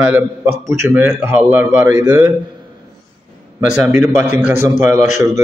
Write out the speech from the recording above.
Bax bu kimi hallar var idi. Məsələn, biri batinkasını paylaşırdı.